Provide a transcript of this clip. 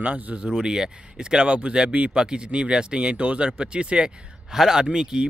ज़रूरी है। इसके अलावा अबू धाबी, बाकी जितनी भी रियासतें हैं, 2025 से हर आदमी की।